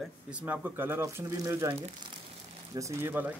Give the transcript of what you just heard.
इसमें आपको colour option भी मिल जाएंगे, जैसे ये वाला।